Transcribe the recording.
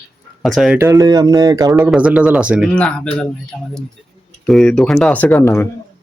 আচ্ছা, এটা হলে আপনি কারোর লোক ভেজাল টেজাল আসেনি? না, ভেজাল না, এটা আমাদের নিজের। তো এই দোকানটা আছে কার নামে?